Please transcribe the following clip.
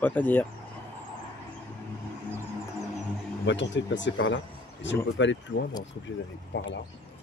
Pourrais pas dire. On va tenter de passer par là. Et si on peut pas aller plus loin, on sera obligé d'aller par là.